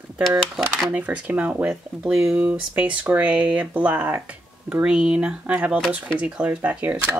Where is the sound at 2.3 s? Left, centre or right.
Centre.